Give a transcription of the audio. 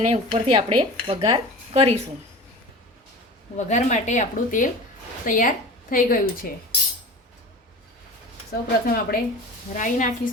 અને ઉપરથી આપણે વઘાર કરીશું. વઘાર માટે આપણું તેલ તૈયાર થઈ ગયું છે. સૌપ્રથમ આપણે રાઈ નાખીશું.